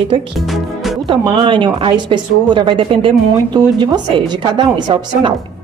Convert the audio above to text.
Aqui. O tamanho, a espessura vai depender muito de você, de cada um, isso é opcional.